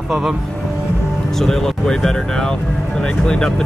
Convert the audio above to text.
Of them, so they look way better now. Then I cleaned up the